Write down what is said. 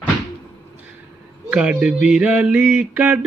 কাঠবিড়ালি।